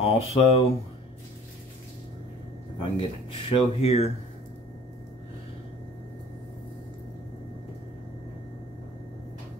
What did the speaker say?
Also, if I can get it to show here,